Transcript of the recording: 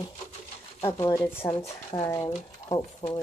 Uploaded sometime, hopefully.